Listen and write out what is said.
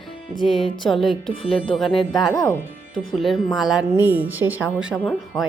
যে চলো একটু ফুলের দোকানে দাঁড়াও, একটু ফুলের মালা নিই, সেই সাহস আমার হয়।